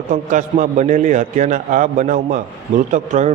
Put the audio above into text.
કંકાસમાં બનેલી હત્યાના આ બનાવમાં મૃતક પ્રવીણ.